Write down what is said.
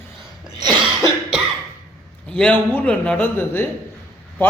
என் ஊரில் நடந்தது.